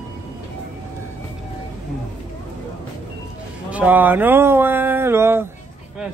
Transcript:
Ya no vuelvo.